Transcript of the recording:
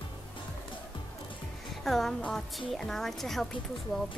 Hello, I'm Archie, and I like to help people's well-being.